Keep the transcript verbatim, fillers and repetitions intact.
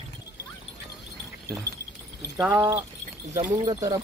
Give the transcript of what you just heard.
دا زمونږ طرف.